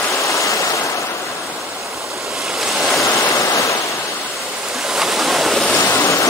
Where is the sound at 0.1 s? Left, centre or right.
Left.